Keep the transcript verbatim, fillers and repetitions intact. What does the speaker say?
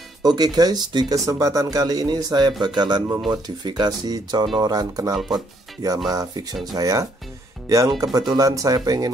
Oke guys, di kesempatan kali ini saya bakalan memodifikasi conoran knalpot Yamaha Vixion saya, yang kebetulan saya pengen.